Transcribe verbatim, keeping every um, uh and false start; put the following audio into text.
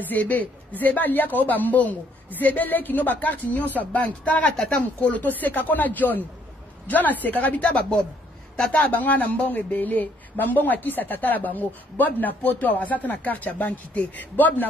Zebe, Zebe aliaka oyo bambongo. Zebe leki no bacarte nyonso ya banki. Talaka tata mokolo tosekako na John. John asekaka bita ba Bob. Tata ya bango na mbongo ebele, bambongo akisa tata na bango. Bob na poto awa aza ta na carte ya banki te. Bob na.